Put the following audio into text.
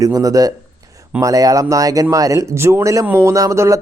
ഒരുങ്ങുന്നത്. മലയാളം നായകന്മാരിൽ ജൂണിലും മൂന്നാമതുള്ള.